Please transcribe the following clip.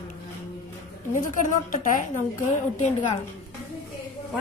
ഇനി ഇതൊക്കെ കിടന്ന് ഒട്ടട്ടെ, നമുക്ക് ഒട്ടി കണ്ട് കാണാം.